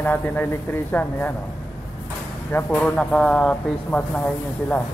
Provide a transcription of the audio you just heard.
Natin na electrician, yan o. Yan, puro naka face mask na ngayon yun sila.